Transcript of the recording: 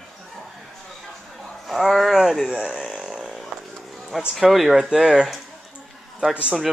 Alrighty then. That's Cody right there. Dr. Slim Jim.